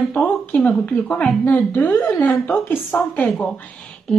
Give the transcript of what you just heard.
Linteaux كيما قلت لكم عندنا deux linteaux qui sont égaux.